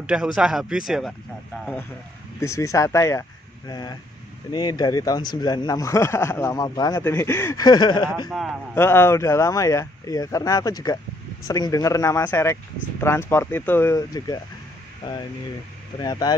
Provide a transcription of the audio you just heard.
Udah usaha habis ya, Pak? Wisata. Bis wisata ya. Nah, ini dari tahun 96. Lama banget ini. Lama, Mas. Udah lama ya. Iya, karena aku juga sering dengar nama Serek Transport itu juga. Ini ternyata.